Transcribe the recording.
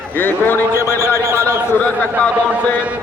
एकोणीचे बैलगाडी मालक सूरज सक्का गोंडसे.